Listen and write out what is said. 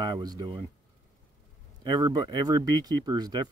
I was doing. Every beekeeper is different.